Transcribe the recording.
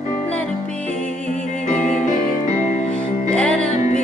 Let it be. Let it be.